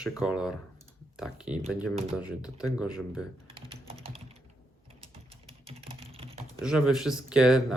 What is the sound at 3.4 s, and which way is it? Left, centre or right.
Typing, centre.